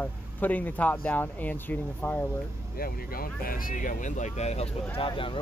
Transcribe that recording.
Putting the top down and shooting a firework. Yeah, when you're going fast and you got wind like that, it helps put the top down real.